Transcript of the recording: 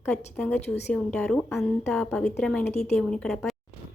ఖచ్చితంగా చూసి ఉంటారు. అంత పవిత్రమైనది దేవుని కడప.